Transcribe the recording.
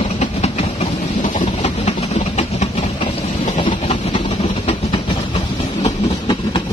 (no speech)